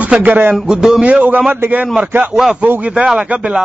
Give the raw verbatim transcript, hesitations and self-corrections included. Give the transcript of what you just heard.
Gareen guddoomiye ugama dhigeen marka waa fowgii dagaalka ka bilaabay.